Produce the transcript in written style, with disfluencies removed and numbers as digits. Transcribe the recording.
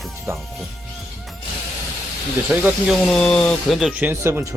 좋지도 않고. 이제 저희 같은 경우는 그랜저 GN7.